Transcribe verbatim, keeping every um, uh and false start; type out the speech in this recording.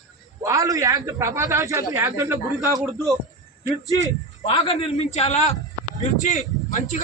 వాళ్ళు యాక్సిడెంట్ ప్రమాదవశాత్తు యాక్సిడెంట్లకు గురి కాకూడదు. బ్రిడ్జి బాగా నిర్మించాలా, బ్రిడ్జి మంచిగా.